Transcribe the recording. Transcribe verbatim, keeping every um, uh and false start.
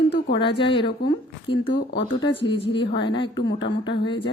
কিন্তু করা যায় এরকম, কিন্তু অতটা ঝিরিঝিরি হয় না, একটু মোটা মোটা হয়ে যায়।